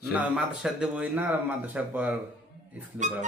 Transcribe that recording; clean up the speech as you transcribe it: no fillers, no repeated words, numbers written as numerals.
না, মাদ্রাসা দেবোই না, আর মাদ্রাসা পর স্কুলে পড়াবো।